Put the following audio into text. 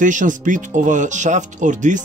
Rotation speed of a shaft or disc.